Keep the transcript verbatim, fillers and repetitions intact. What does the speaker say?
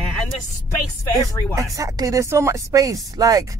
And there's space for everyone. Exactly. There's so much space. Like,